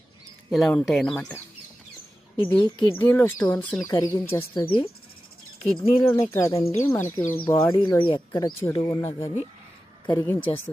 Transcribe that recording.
ఇలా ఉంటాయన్నమాట. ఇది కిడ్నీలో స్టోన్స్ని కరిగించేస్తుంది. కిడ్నీలోనే కాదండి, మనకి బాడీలో ఎక్కడ చెడు ఉన్నా కానీ కరిగించేస్తుంది.